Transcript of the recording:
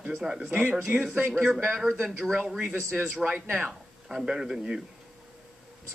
Do you think you're better than Darrelle Revis is right now? I'm better than you.